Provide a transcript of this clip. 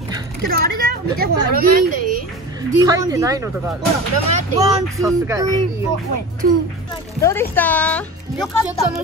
けどあれだよ、見てほら。俺もやっていい？書いてないのとかある。 One, two, three, four, wait, two。どうでした？よかった。